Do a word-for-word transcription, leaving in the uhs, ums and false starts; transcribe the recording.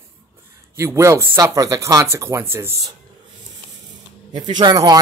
You will suffer the consequences. If you're trying to harm